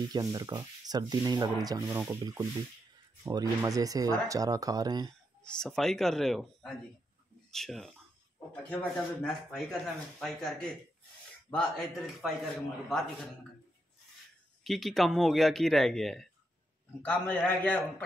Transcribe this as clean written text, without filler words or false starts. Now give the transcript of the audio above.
के अंदर का सर्दी नहीं लग रही जानवरों को बिल्कुल भी, और ये मज़े से चारा खा रहे हैं। सफाई कर रहे हो? हाँ जी। अच्छा। वो पट्ठे वाटा मैं सफाई करना, मैं सफाई करके बाहर इधर सफाई करके मुझे बाहर ही करना। की की काम हो गया, की रह गया है? काम रह गया।